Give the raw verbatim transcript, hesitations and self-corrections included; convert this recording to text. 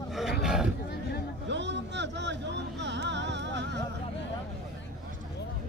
Жолуңга, давай, жолуңга.